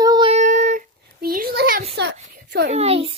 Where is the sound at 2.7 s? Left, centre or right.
Right.